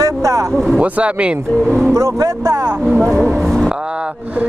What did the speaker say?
What's that mean? Profeta.